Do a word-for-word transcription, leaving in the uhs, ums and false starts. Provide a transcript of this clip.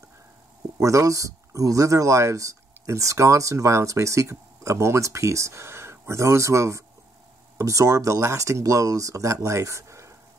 Where those who live their lives ensconced in violence may seek a moment's peace, where those who have absorbed the lasting blows of that life.